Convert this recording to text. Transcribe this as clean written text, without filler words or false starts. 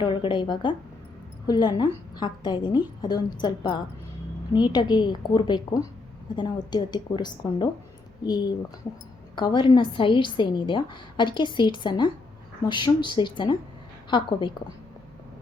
ಒಳಗಡೆ ಇವಾಗ ಹುಲ್ಲನ್ನು ಹಾಕ್ತಾಯಿದ್ದೀನಿ. ಅದೊಂದು ಸ್ವಲ್ಪ ನೀಟಾಗಿ ಕೂರಬೇಕು. ಅದನ್ನು ಒತ್ತಿ ಒತ್ತಿ ಕೂರಿಸ್ಕೊಂಡು ಈ ಕವರ್ನ ಸೈಡ್ಸ್ ಏನಿದೆಯೋ ಅದಕ್ಕೆ ಸೀಡ್ಸನ್ನು, ಮಶ್ರೂಮ್ ಸೀಡ್ಸನ್ನು ಹಾಕ್ಕೋಬೇಕು.